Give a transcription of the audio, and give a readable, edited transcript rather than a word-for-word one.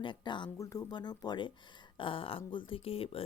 একটা আঙ্গুল ডোবানোর পরে আঙ্গুল থেকে।